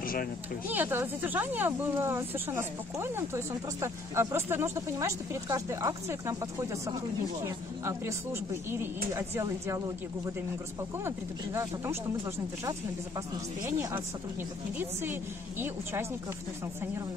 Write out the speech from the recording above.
Задержание, то есть? Нет, задержание было совершенно спокойным, то есть он просто нужно понимать, что перед каждой акцией к нам подходят сотрудники пресс-службы или и отдела идеологии ГУВД Мингорисполкома, предупреждают о том, что мы должны держаться на безопасном расстоянии от сотрудников милиции и участников несанкционированных.